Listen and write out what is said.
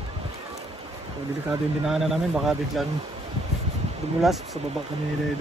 So, delikado yung dinaanan namin, baka biglang dumulas sa baba kami.